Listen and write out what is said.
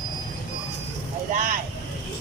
ไปได้